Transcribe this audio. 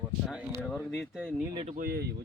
ఏడు వరకు తీస్తే నీళ్ళు ఎటు పోయాయి?